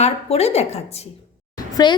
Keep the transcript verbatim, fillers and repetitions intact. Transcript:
Serve করে দেখাচ্ছি। Friends.